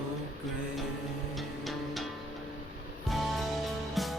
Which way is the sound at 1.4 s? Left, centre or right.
Centre.